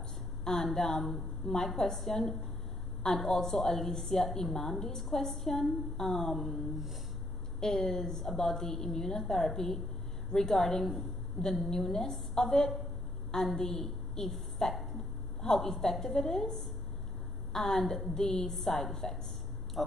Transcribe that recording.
And my question, and also Alicia Imamdi's question, is about the immunotherapy regarding the newness of it and the effect, how effective it is, and the side effects.